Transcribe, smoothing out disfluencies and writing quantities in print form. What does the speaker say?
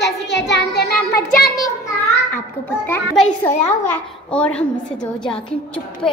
जैसे कि जानते हैं मैं अहमद जानी, आपको पता है भाई सोया हुआ है और हम इसे जो जाके चुप्पे।